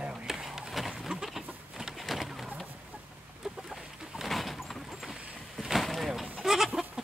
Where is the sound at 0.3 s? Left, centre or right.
Centre.